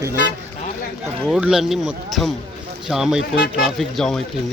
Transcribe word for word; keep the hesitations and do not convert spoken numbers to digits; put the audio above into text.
రోడ్లన్నీ మొత్తం జామ్ అయిపోయి ట్రాఫిక్ జామ్ అయిపోయింది.